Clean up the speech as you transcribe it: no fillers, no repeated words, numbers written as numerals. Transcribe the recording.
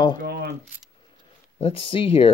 Let's see here.